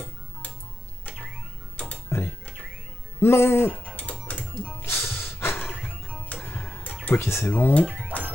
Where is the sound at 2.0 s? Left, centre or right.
Left.